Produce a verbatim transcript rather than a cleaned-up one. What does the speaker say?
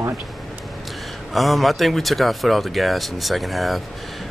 Um, I think we took our foot off the gas in the second half.